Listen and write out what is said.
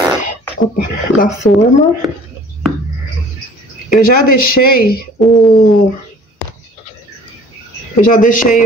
Opa, da forma. Eu já deixei